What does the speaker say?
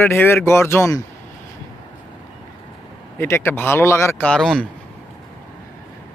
ঢেউয়ের গর্জন, এটা একটা ভালো লাগার কারণ।